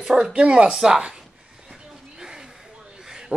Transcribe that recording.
First, give me my sock.